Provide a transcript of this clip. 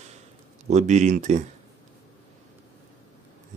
Лабиринты.